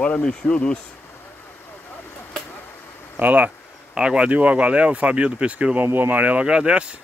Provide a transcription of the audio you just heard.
Agora mexeu o doce. Olha lá. Água deu, água leva. Fabia do Pesqueiro Bambu Amarelo agradece.